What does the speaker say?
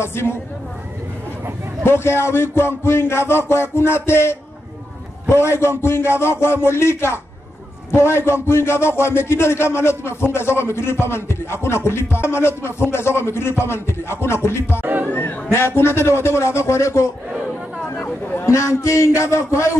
Simu. Bukea wikwa nkwinga thoko e Kunati. Bugaigua nkwinga thoko e Mulika. Bugaigua nkwinga thoko ya Mikinduri. Kama leo tumefunga soko ya Mikinduri permanently, hakuna kulipa. Kama leo tumefunga soko ya Mikinduri permanently, hakuna kulipa. Na Kunati ndio wategura thoko iriku? Na nkinga thoko iu.